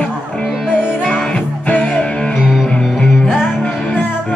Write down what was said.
Made of pain. I will never.